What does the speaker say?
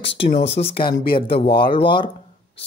Stenosis can be at the valvar